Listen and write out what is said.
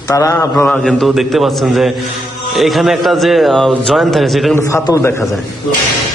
তারা আপনারা কিন্তু দেখতে পাচ্ছেন যে এখানে একটা যে জয়েন্ট থাকে সেটা কিন্তু ফাতল দেখা যায়।